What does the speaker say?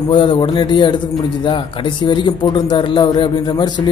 போது அதை உடனடியாக எடுத்துக்க முடிஞ்சுதா, கடைசி வரைக்கும் போட்டிருந்தாருல்ல அவரு அப்படின்ற மாதிரி சொல்லி.